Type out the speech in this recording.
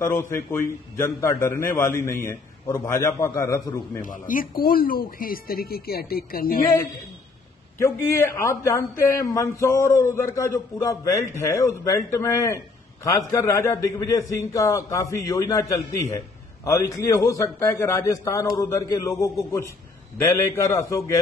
से कोई जनता डरने वाली नहीं है और भाजपा का रथ रुकने वाला। ये कौन लोग हैं इस तरीके के अटैक करने वाले? क्योंकि ये आप जानते हैं मंदसौर और उधर का जो पूरा बेल्ट है, उस बेल्ट में खासकर राजा दिग्विजय सिंह का काफी योजना चलती है और इसलिए हो सकता है कि राजस्थान और उधर के लोगों को कुछ दे लेकर अशोक।